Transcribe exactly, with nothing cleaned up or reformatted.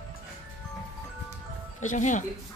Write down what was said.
Vô trong here.